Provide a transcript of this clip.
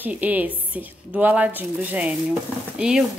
Esse, do Aladdin, do Gênio. E o